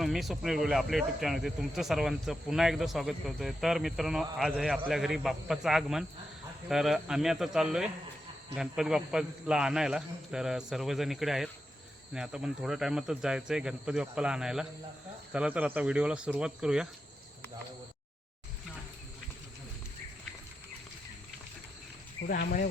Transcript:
मी स्वप्नील गोले, आपल्या यूट्यूब चॅनलमध्ये तुमचं सर्वांचं पुन्हा एकदा स्वागत करतोय. तर मित्रांनो, आज आहे आपल्या घरी बाप्पाचं आगमन. तर आम्ही आता चाललो आहे गणपती बाप्पाला आणायला. तर सर्वजण इकडे आहेत आणि आता पण थोड्या टायमातच जायचं आहे गणपती बाप्पाला आणायला. चला तर आता व्हिडिओला सुरुवात करूया. कुठे आम्हाला.